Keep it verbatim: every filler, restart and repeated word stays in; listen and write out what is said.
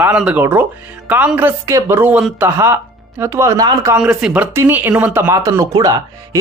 ಸದಾನಂದ ಗೌಡರು ಕಾಂಗ್ರೆಸ್ಗೆ ಬರುವಂತಹ ಅಥವಾ ನಾನು ಕಾಂಗ್ರೆಸ್ಸಿಗೆ ಬರ್ತೀನಿ ಎನ್ನುವಂಥ ಮಾತನ್ನು ಕೂಡ.